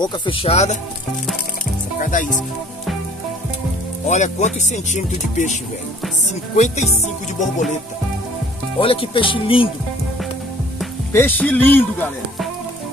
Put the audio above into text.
Boca fechada. Essa carne da isca. Olha quantos centímetros de peixe, velho. 55 de borboleta. Olha que peixe lindo. Peixe lindo, galera.